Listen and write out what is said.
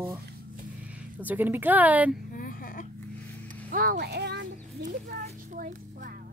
Those are gonna be good. Oh, and these are choice flowers.